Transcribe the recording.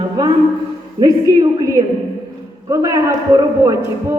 Вам низький уклін, колега по роботі, по